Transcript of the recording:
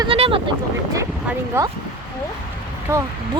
최근에 만든 거겠지? 아닌가? 어? 저.